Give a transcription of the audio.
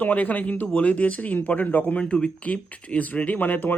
তোমার এখানে কিন্তু বলেই দিয়েছে যে important document to be kept is ready, মানে তোমার।